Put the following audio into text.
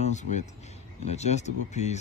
Comes with an adjustable piece.